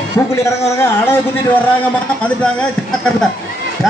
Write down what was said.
பூக்குழி இறங்குறவங்க அளவு குத்திட்டு வர்றாங்கம்மா, வந்துட்டாங்க. ஜாக்கிரதை.